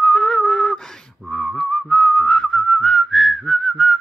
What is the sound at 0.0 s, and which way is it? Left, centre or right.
Whistling, left.